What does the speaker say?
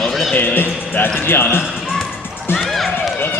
Over to Haley, back to Gianna.